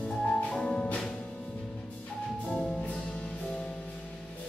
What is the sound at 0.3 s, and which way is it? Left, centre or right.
Music, centre.